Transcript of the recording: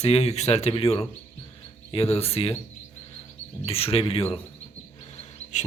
Isıyı yükseltebiliyorum ya da ısıyı düşürebiliyorum. Şimdi